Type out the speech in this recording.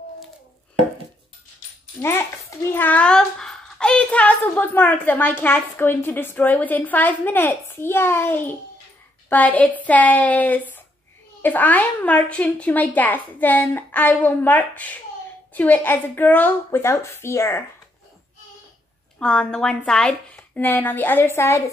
Next, we have a tassel bookmark that my cat's going to destroy within 5 minutes. Yay! But it says, if I am marching to my death, then I will march to it as a girl without fear. On the one side, and then on the other side, it